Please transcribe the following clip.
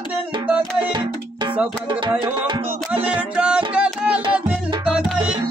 दिल तगई सबक रयो बले टाकलाल दिल तगई।